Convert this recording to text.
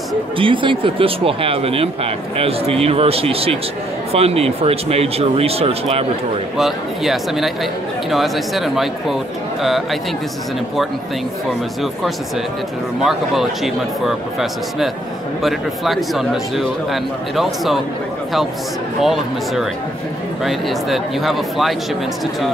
Do you think that this will have an impact as the university seeks funding for its major research laboratory? Well, yes. I mean, as I said in my quote, I think this is an important thing for Mizzou. Of course, it's a remarkable achievement for Professor Smith, but it reflects on Mizzou, and it also helps all of Missouri, right? Is that you have a flagship institution.